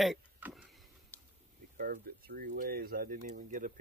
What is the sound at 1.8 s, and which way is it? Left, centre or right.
Speech, right.